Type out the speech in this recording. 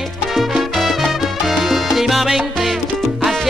Y últimamente.